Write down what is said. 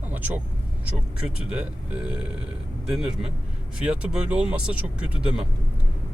Ama çok çok kötü de denir mi? Fiyatı böyle olmasa çok kötü demem.